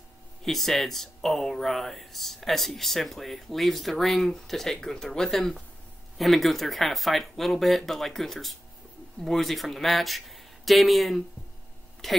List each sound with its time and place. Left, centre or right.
0.4 s speech: centre